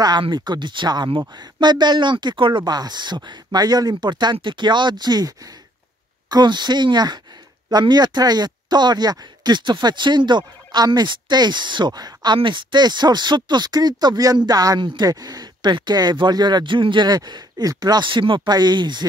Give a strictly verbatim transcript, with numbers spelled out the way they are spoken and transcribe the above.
Panoramico, diciamo, ma è bello anche quello basso. Ma io l'importante è che oggi consegna la mia traiettoria che sto facendo a me stesso, a me stesso, al sottoscritto viandante, perché voglio raggiungere il prossimo paese.